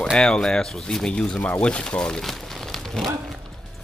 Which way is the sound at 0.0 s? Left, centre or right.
Centre.